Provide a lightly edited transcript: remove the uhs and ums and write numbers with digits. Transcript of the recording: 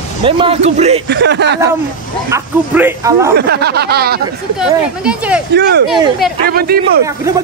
Memang aku break. Alam, aku break alam. Suka break mengganjut. Ya. Tiba-tiba. Aku dah.